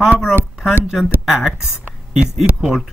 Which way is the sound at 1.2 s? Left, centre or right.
Centre.